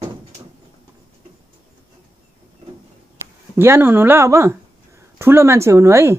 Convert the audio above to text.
ज्ञान हुनु ल, अब ठुलो मान्छे हुनु है।